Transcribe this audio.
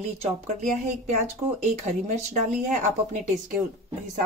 Chop कर लिया है एक प्याज को, एक हरी मिर्च डाली है, आप अपने टेस्ट के हिसाब।